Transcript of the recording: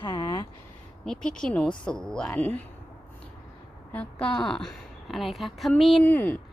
คะ นี่พริกขี้หนูสวน แล้วก็ อะไรคะขมิ้น